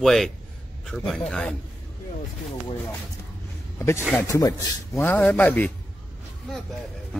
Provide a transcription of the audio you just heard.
Way. Turbine time. Yeah, let's get away on it. I bet you it's not too much. Well, that might be. Not that heavy.